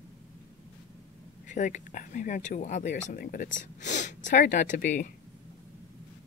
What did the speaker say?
I feel like maybe I'm too wobbly or something, but it's hard not to be.